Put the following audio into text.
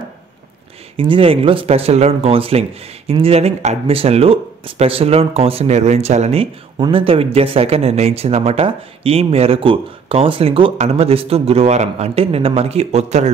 ఇంజనీరింగ్లో special round counselling, engineering అడ్మిషన్లు special round counselling నిర్వహించాలని ఉన్నత విద్యాశాఖ నిర్ణయించిందన్నమాట. ఈ మేరకు కౌన్సిలింగ్కు అనుమతిస్తూ గురువారం అంటే నిన్న మనకి ఉత్తర్వులు.